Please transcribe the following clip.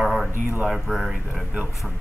RRD library that I built from